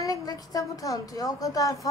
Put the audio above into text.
Genellikle kitabı tanıtıyor. O kadar.